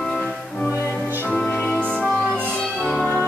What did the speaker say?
When Jesus.